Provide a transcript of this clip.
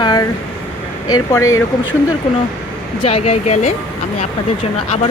আর এরপরে এরকম সুন্দর কোনো জায়গায় গেলে আমি আপনাদের জন্য আবার।